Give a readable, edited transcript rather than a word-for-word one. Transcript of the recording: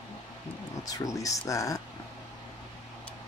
Let's release that.